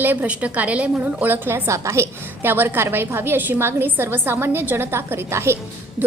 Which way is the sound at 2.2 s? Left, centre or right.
Right.